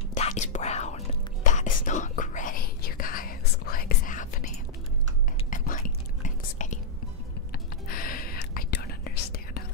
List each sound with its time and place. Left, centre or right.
0.2 s whispering: left